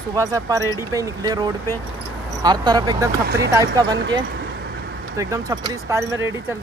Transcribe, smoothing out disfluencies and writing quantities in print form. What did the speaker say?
सुबह से अपना रेडी पे ही निकले रोड पे, हर तरफ एकदम छपरी टाइप का बन के, तो एकदम छपरी स्टाइल में रेडी चल।